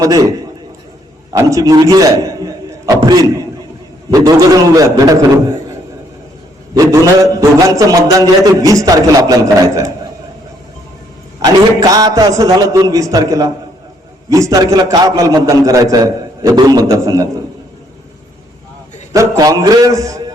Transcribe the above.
मध्ये आमची मुलगी आहे अफरीन, हे दोघ जण उभे आहेत बेटा खरं. हे दोघांचं मतदान जे आहे ते 20 तारखेला आपल्याला करायचं आहे. आणि हे का आता असं झालं 20 तारखेला, 20 तारखेला का आपल्याला मतदान करायचं आहे या दोन मतदारसंघाचं? तर काँग्रेस.